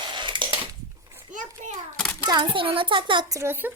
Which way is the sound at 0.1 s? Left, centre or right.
Right.